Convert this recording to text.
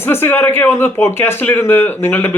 ബിസിനസ്സുകാരൊക്കെ വന്ന് പോഡ്കാസ്റ്റിലിരുന്ന് നിങ്ങളുടെ